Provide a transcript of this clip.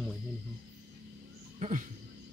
Mui hini.